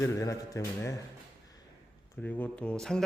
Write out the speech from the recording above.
내놨기 때문에. 그리고 또 상가.